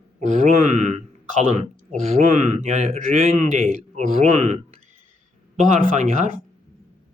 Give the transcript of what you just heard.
Run. Kalın. Run. Yani rün değil. Run. Bu harf hangi harf?